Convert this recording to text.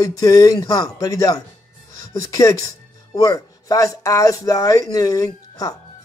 Huh? Break it down. Those kicks were fast as lightning, huh?